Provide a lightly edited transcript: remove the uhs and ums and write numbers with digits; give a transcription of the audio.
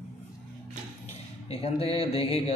এখান থেকে দেখে।